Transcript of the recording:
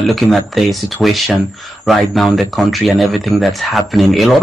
Looking at the situation right now in the country and everything that's happening, a lot.